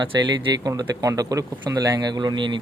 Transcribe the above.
চাইলে যে কোনোটাতে কন্ট্যাক্ট করে খুব সুন্দর লেহেঙ্গাগুলো নিয়ে নিতে।